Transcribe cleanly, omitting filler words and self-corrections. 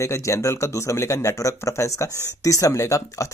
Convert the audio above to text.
General का, दूसरा मिलेगा नेटवर्क प्रेफरेंस का, तीसरा मिलेगा।